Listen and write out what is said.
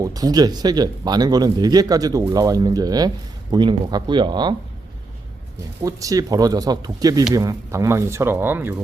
2개, 3개, 많은 거는 4개까지도 올라와 있는 게 보이는 것 같고요. 꽃이 벌어져서 도깨비 방망이처럼 이런.